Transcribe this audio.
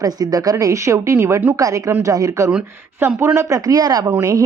प्रसिद्ध करणे, शेवटी निवडणूक कार्यक्रम जाहीर करून संपूर्ण प्रक्रिया राबवणे. हे.